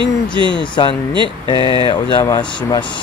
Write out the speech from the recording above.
ンジンさんに、お邪魔しまし